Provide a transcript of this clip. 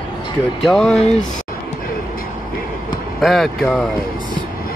Good guys, bad guys.